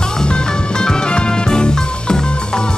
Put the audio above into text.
(no speech)